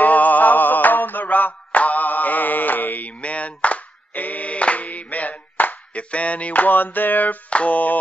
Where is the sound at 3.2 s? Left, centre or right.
Left.